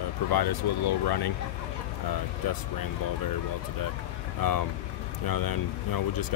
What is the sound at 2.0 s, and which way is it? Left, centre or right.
Speech, left.